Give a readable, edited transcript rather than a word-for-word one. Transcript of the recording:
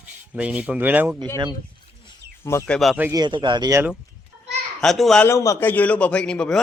ભાઈ, એની પણ ધોઈ નાખું. કૃષ્ણ, મકાઈ બાફાઈ ગઈ તો કાઢી આલું. હા, તું વાલ, હું મકાઈ જોઈ લો, બફાઈ કે નહીં બફાઈ.